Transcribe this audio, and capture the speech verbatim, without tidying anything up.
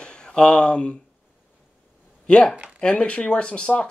Um, yeah, and make sure you wear some socks.